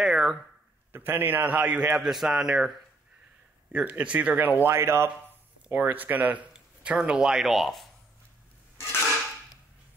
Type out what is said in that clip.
There, depending on how you have this on there, it's either going to light up or it's going to turn the light off.